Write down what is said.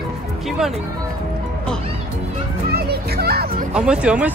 Keep running. Oh. I'm with you, I'm with